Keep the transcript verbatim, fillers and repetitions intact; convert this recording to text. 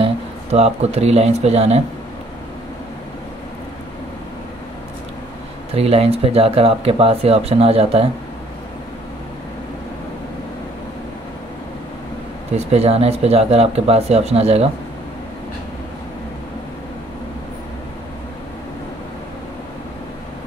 तो आपको three lines पे जाना है। थ्री लाइंस पे जाकर आपके पास ये ऑप्शन आ जाता है, तो इस पे जाना है। इस पे जाकर आपके पास ये ऑप्शन आ जाएगा।